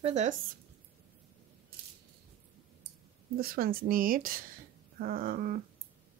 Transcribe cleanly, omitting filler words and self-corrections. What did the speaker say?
For this. This one's neat.